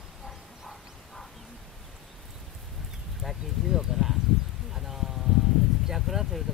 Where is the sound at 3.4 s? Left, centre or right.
Centre.